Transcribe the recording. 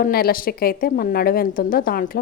ఉన్న ఎలాస్టిక్ అయితే మన నడుము ఎంత ఉందో దాంట్లో.